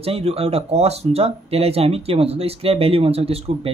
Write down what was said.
चाहिँ जो एउटा कस्ट हुन्छ त्यसलाई चाहिँ हामी के भन्छौँ त? स्क्रैप भ्याल्यु भन्छौँ। त्यसको।